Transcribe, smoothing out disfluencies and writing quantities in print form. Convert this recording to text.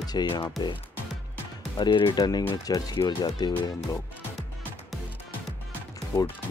है यहाँ पे। और ये रिटर्निंग में चर्च की ओर जाते हुए हम लोग फोर्ट।